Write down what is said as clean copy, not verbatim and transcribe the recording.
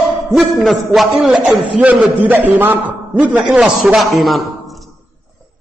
Midna waa in la anfiyo la diida iimaan ah, midna in la sugaa iimaan ah.